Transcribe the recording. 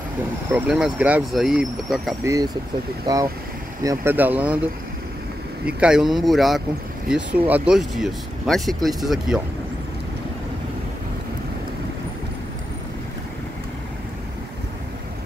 Com problemas graves aí, bateu a cabeça, etc e tal, vinha pedalando e caiu num buraco, isso há 2 dias. Mais ciclistas aqui, ó.